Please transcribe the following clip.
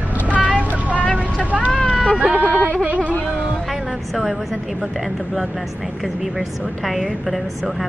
Bye, bye, Richa, bye. Bye, thank you. Hi love, so I wasn't able to end the vlog last night because we were so tired, but I was so happy.